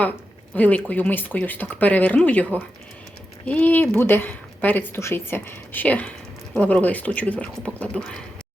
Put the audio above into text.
Великою мискою ось так переверну його, і буде перець тушитися. Ще лавровий листочок зверху покладу.